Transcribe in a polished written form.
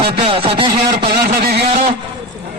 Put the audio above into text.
పెద్ద సతీష్ గారు, పల్నాడు సతీష్ గారు.